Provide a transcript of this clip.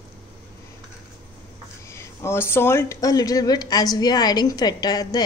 Salt a little bit as we are adding feta at the